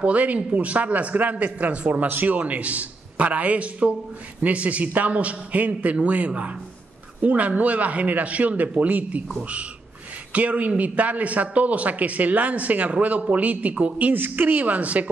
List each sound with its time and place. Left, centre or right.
0.0 s a man's voice: right
14.2 s speech: right